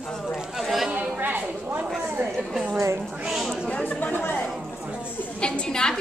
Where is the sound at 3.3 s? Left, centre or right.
Centre.